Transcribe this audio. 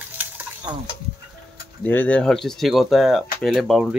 धीरे धीरे हर चीज़ ठीक होता है। पहले बाउंड्री।